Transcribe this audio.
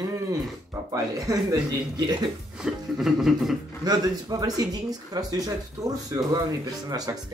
Попали на деньги. Надо попросить, Денис как раз уезжает в Турцию, главный персонаж, так сказать.